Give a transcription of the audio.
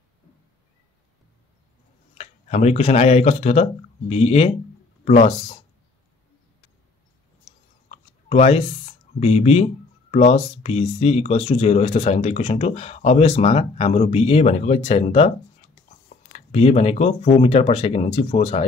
हाम्रो equation II कस्तो थियो त? VA plus twice VB plus VC equals to 0, यस्तो छ नि त इक्वेसन 2। अब यसमा हाम्रो भिए भनेको कति छ हेर्नु त, भिए भनेको 4 metre per second भनेपछि 4 छ।